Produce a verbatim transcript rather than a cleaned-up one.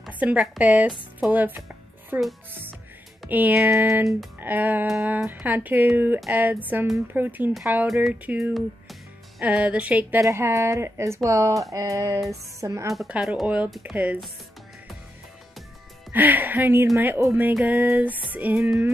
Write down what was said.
Awesome breakfast full of fruits, and uh, had to add some protein powder to uh, the shake that I had, as well as some avocado oil because I need my omegas in.